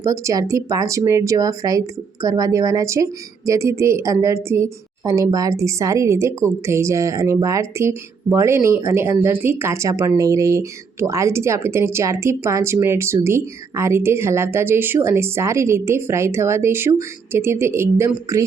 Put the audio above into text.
લગભગ 4થી 5 મિનિટ જેવા ફ્રાય કરવા દેવાના છે, જેથી તે અંદરથી અને બહારથી સારી રીતે કૂક થઈ જાય અને બહારથી બળે નહીં અને અંદરથી કાચા પણ નહીં રહે. તો આ જ રીતે આપણે તેને 4થી 5 મિનિટ સુધી આ રીતે હલાવતા જઈશું અને સારી રીતે ફ્રાય થવા દઈશું, જેથી તે એકદમ ક્રિસ્પ.